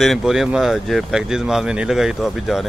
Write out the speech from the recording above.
Emporium ये packages में नहीं लगाई, तो अभी जा रहे।